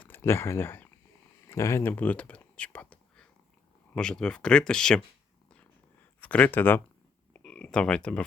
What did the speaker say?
Лягай, лягай. Лягай, не буду тебе чіпати. Може, тебе вкрити ще? Вкрити, да? Давай тебе.